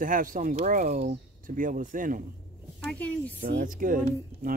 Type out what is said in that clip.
To have some grow to be able to thin them. I can't even see. So that's good.